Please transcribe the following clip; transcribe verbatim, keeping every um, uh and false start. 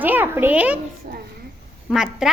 આજે આપણે માત્રા.